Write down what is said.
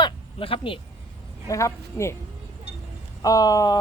นะครับนี่ นะครับนี่